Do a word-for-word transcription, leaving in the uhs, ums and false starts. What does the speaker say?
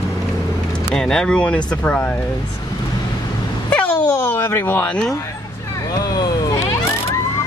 And everyone is surprised. Hello, everyone. Whoa.